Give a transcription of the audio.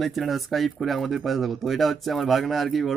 Channel subscribe করে আমাদের পাশে থাকো। তো এটা হচ্ছে আমার ভাগনা আর কি, বড়।